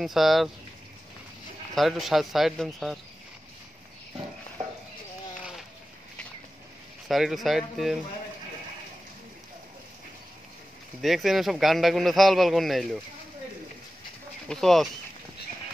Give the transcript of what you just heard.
Sir, sir একটু side দেন sir, sir একটু side দেন। দেখছেন সব গান্ডা গুন্ডা সাল বাল কোন নাইলো বুঝছস।